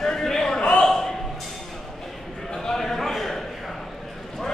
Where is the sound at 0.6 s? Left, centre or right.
Left.